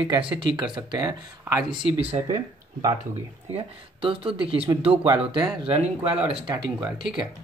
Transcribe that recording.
कैसे ठीक कर सकते हैं, आज इसी विषय पे बात होगी। ठीक है दोस्तों, देखिए इसमें दो कॉइल होते हैं, रनिंग कॉइल और स्टार्टिंग कॉइल। ठीक है।